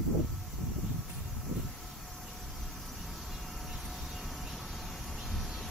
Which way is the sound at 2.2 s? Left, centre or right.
Centre.